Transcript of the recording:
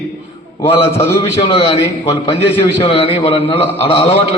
వాళ్ళ చదువు విషయంలో కానీ, వాళ్ళు పనిచేసే విషయంలో కానీ, వాళ్ళ అలవాట్ల.